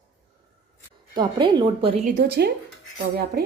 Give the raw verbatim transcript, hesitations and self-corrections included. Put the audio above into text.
તો આપણે લોટ ભરી લીધો છે. તો હવે આપણે